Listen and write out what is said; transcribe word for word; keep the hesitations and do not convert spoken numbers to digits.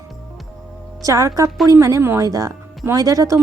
চার কাপ পরিমাণে ময়দা। ময়দাটা তো।